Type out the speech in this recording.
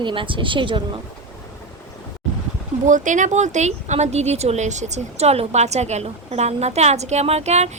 মাছের, সেই জন্য। বলতে না বলতেই আমার দিদি চলে এসেছে। চলো বাঁচা গেল, রান্নাতে আজকে আমাকে আর।